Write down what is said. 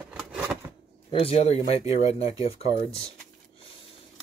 Here's the other You Might Be a Redneck gift cards.